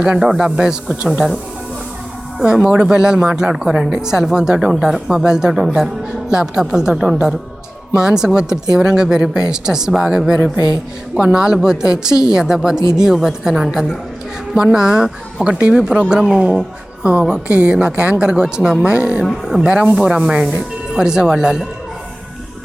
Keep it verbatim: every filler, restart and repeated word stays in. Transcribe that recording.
గంట డబ్బా వేసి కూర్చుంటారు. మొగుడు పిల్లలు మాట్లాడుకోరండి, సెల్ ఫోన్ తోటి ఉంటారు, మొబైల్ తోటి ఉంటారు, ల్యాప్టాప్లతో ఉంటారు. మానసిక ఒత్తిడి తీవ్రంగా పెరిగిపోయి, స్ట్రెస్ బాగా పెరిగిపోయి కొన్నాళ్ళు పోతే చీ ఎద బతుకు ఇది బతుకు అని అంటుంది. మొన్న ఒక టీవీ ప్రోగ్రాము కి నాకు యాంకర్గా వచ్చిన అమ్మాయి బెరంపూర్ అమ్మాయి అండి, ఒరిస్సా వాళ్ళు.